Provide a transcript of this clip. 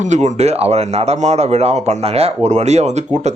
கொண்டு அவரை நடமாட விடாமல் பண்ணாங்க. ஒரு வழியாக வந்து கூட்டத்தை.